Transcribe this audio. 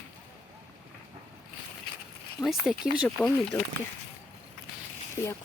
Ось такі вже помідорки. Як